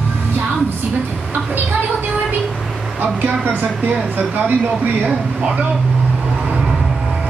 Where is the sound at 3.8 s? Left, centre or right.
Right.